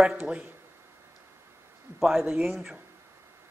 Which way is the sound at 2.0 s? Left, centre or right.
Centre.